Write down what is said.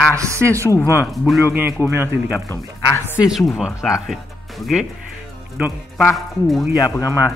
Ase souvan, boul yo gen komen an, se li k ap tonbe. Ase souvan sa fèt. Ok? Donk, pa kouri ap ranmase.